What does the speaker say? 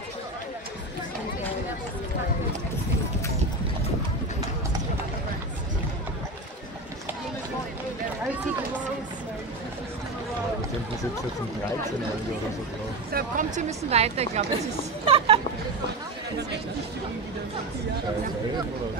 Wir sitzt jetzt um 13 Uhr oder so drauf. So, kommt, wir müssen weiter, ich glaube, es ist. 11 oder.